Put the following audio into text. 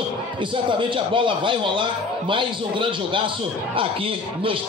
E certamente a bola vai rolar. Mais um grande jogaço aqui no